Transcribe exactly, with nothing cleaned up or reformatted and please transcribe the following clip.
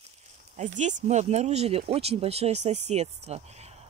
А здесь мы обнаружили очень большое соседство.